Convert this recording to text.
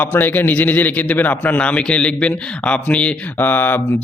আপনারা এখানে নিজে নিজে লিখে দেবেন, আপনার নাম এখানে লিখবেন, আপনি।